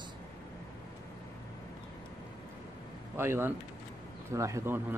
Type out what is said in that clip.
وأيضا تلاحظون هنا.